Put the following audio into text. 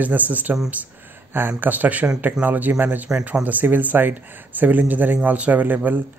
Business systems and construction and technology management from the civil side, civil engineering also available.